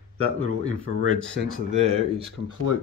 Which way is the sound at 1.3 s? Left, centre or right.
Right.